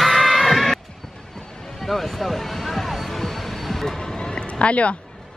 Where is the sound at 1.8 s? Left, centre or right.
Centre.